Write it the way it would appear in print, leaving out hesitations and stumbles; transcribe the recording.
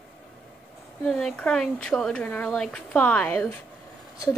And then the crying children are like 5. So